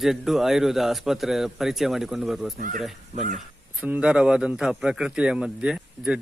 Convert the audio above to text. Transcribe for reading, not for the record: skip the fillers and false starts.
ಜಡ್ಡು ಆಯುರ್ವೇದ ಆಸ್ಪತ್ರೆ ಪರಿಚಯ ಮಾಡಿಕೊಂಡು ಬರುವ ಸ್ನೇಹಿತರೆ, ಬನ್ನಿ. ಸುಂದರವಾದಂತಹ ಪ್ರಕೃತಿಯ ಮಧ್ಯೆ.